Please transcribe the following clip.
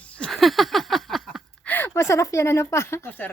Masarap yan ano pa. Masarap.